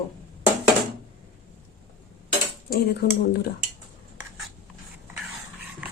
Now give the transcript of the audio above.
এই দেখুন বন্ধুরা।